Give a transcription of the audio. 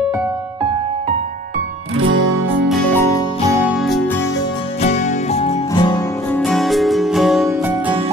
(no speech)